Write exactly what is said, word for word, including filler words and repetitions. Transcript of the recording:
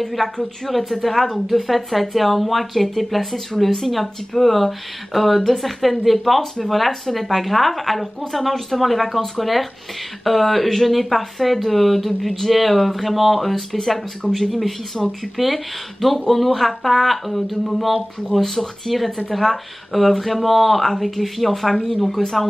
Vu la clôture, et cetera. Donc de fait ça a été un mois qui a été placé sous le signe un petit peu euh, euh, de certaines dépenses, mais voilà, ce n'est pas grave. Alors concernant justement les vacances scolaires, euh, je n'ai pas fait de, de budget euh, vraiment euh, spécial parce que comme j'ai dit, mes filles sont occupées, donc on n'aura pas euh, de moment pour euh, sortir, et cetera. Euh, vraiment avec les filles en famille, donc euh, ça on